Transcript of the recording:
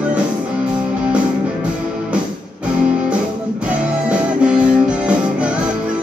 Till I'm dead and there's nothing.